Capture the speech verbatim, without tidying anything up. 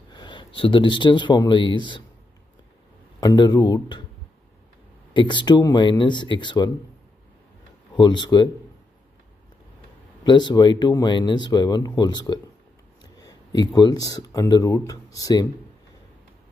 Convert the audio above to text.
So the distance formula is under root x two minus x one whole square plus y two minus y one whole square equals under root same.